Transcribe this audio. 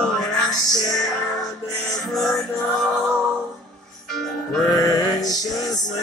I shall never know. Precious.